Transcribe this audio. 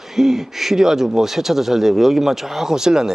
휠이 아주 뭐 세차도 잘 되고 여기만 조금 쓸렸네.